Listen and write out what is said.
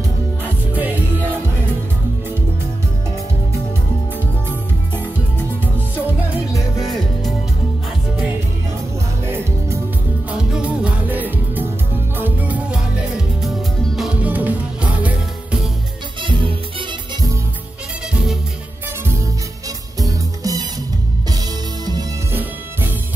Asi péyi an mwen. Solèy lévé. Asi péyi an mwen. Alé, annou alé, annou alé, annou alé.